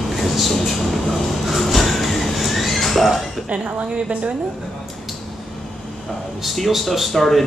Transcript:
Because it's so much fun to weld. And how long have you been doing that? The steel stuff started.